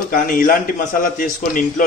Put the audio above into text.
కానీ ఇలాంటి మసాలా చేసుకొని ఇంట్లో.